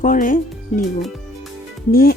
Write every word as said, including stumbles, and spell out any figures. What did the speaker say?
করে নিব। নিয়ে।